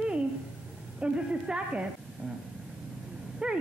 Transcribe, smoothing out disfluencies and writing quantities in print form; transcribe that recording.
See in just a second. There you